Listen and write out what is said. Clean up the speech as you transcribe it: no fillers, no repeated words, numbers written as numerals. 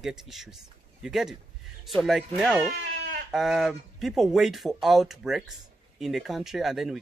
Get issues. You get it? So like now, people wait for outbreaks in the country and then we